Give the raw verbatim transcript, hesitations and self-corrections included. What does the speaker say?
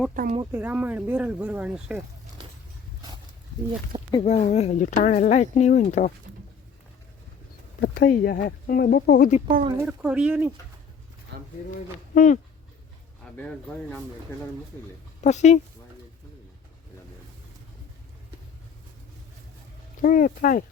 મોટા મોટી રામાયણ બેરલ ભરવાની છે. એ એક તકલીફ આવે, જો ટાણે લાઇટ નહીં હોય ને તો તો થઈ જાય. અમે બપોર સુધી પવન હરખો રહીએ નહીં. આમ ફેરવાય તો હમ આ બેરલ ભરીને આમ ટેલર મૂકી લે. પછી વાય ખોલી નાખે પેલા બેરલ. તો એ થાય.